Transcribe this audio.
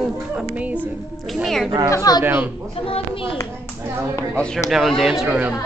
Amazing. Come here. Come All right, I'll strip down. hug me. Come hug me. I'll strip down and dance for him.